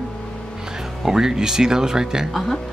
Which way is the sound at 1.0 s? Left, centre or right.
Centre.